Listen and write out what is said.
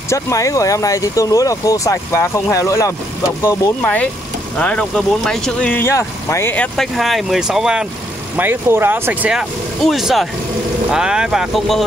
Chất máy của em này thì tương đối là khô sạch và không hề lỗi lầm. Động cơ 4 máy. Đấy, động cơ 4 máy chữ Y nhá. Máy STEC 2 16 van. Máy khô ráo sạch sẽ. Ui giời. Đấy, và không có hơi.